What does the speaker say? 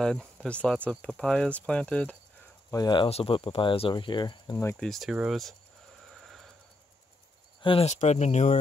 There's lots of papayas planted. Oh yeah, I also put papayas over here in like these two rows. And I spread manure.